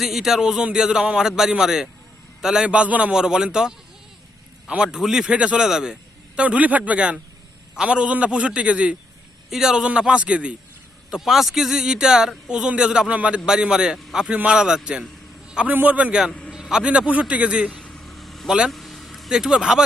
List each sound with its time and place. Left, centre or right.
0.0 s a man's voice: centre
11.1 s a man's voice: centre
15.4 s a sound: centre
15.7 s a man's voice: right
16.5 s a man's voice: centre
18.0 s vehicle: centre
18.4 s a man's voice: centre
18.7 s vehicle: centre